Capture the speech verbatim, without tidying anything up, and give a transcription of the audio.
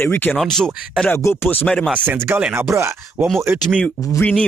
Weekend ɔno nso ɛda goal post mɛde ma Saint Gallen abere a wɔn etumi wini.